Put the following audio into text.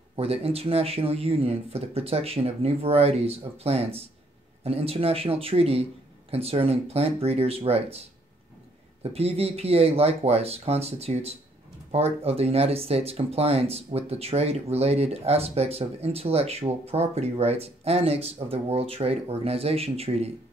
Or the International Union for the Protection of New Varieties of Plants, an international treaty concerning plant breeders' rights. The PVPA likewise constitutes part of the United States' compliance with the trade-related aspects of intellectual property rights annex of the World Trade Organization Treaty.